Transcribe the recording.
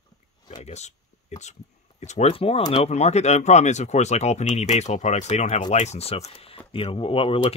I guess it's worth more on the open market. The problem is, of course, like all Panini baseball products, they don't have a license. So, you know, what we're looking